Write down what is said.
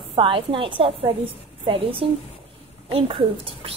Five Nights at Freddy's Improved.